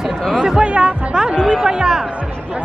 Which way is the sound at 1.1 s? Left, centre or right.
Right.